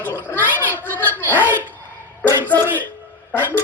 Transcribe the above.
नाही नाही, चुकत नाही. त्यांचं बी.